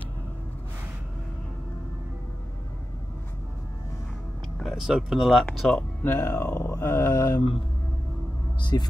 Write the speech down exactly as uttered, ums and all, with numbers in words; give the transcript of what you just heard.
Let's open the laptop now. Um, see if